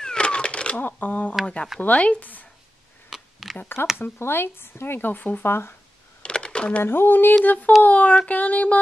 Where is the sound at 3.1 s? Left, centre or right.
Centre.